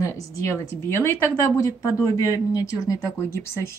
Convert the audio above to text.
Сделать белый, тогда будет подобие миниатюрной такой гипсофилы.